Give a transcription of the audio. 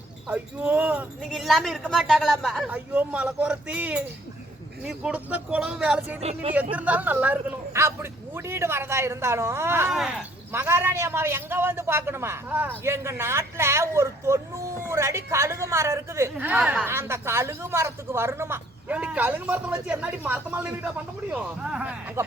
ஐயோ, நீங்க இல்லாம இருக்க மாட்டாங்களாமா? ஐயோ மலை குறத்தி, நீ கொடுத்த குளம் வேலை செய்து நீ எங்க இருந்தாலும் நல்லா இருக்கணும். அப்படி கூட்டிட்டு வரதா இருந்தாலும் மகாராணி அம்மாவை எங்க வந்து பாக்கணுமா? எங்க நாட்டுல ஒரு 90 அடி கழுகு மரம் இருக்குது. அந்த கழுகு மரத்துக்கு வரணுமா? ஏண்டி கழுகு மரத்தை வச்சு என்னடி மரத்து மேல நின்னுட்டா பண்ண முடியும்? அங்க.